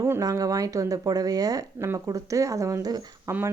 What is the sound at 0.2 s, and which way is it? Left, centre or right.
Speech, right.